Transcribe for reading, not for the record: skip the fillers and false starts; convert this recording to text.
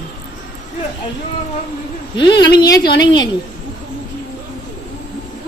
আমি নিয়েছি, অনেক নিয়েছি।